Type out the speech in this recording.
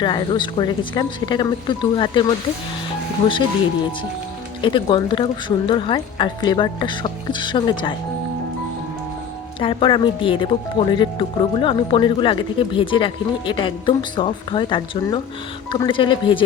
Dry roast করে রেখেছিলাম, সেটাকে আমি একটু দু হাতের মধ্যে ঘষে দিয়ে দিয়েছি। এতে গন্ধটা খুব সুন্দর হয় আর ফ্লেভারটা সব কিছুর সঙ্গে যায়। তারপর আমি দিয়ে দেবো পনিরের টুকরোগুলো। আমি পনিরগুলো আগে থেকে ভেজে রাখিনি, এটা একদম সফট হয় তার জন্য। তোমরা চাইলে ভেজে